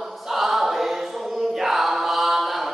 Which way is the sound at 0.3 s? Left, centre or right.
Centre.